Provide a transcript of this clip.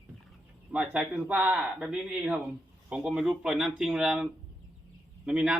มาใช้เครื่องซักผ้าแบบนี้นี่เองครับผม ผมก็ไม่รู้ปล่อยน้ำทิ้งเวลา มันมีน้ำ